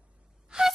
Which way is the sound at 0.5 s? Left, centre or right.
Centre.